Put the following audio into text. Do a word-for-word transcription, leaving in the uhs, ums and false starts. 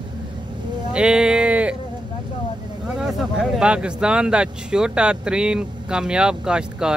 ए पाकिस्तान दा छोटा तरीन कामयाब काश्तकार।